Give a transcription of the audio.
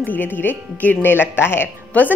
धीरे धीरे गिरने लगता है। वजन।